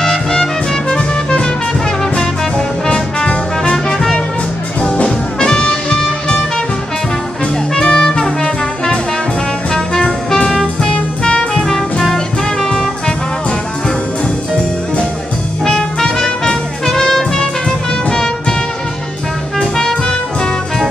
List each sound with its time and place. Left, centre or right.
0.0 s music: centre
3.7 s music: centre
4.8 s music: left
7.7 s music: centre
9.7 s brass instrument: centre
10.8 s music: left
11.6 s brass instrument: centre
15.6 s music: centre
19.6 s music: centre